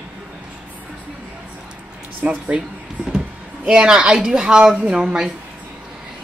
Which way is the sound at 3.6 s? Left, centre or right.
Right.